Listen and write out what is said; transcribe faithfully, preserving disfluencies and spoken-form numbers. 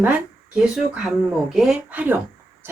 계수 관목의 활용.